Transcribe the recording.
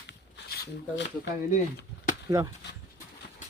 Lo.